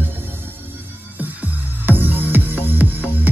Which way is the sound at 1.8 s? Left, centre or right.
Right.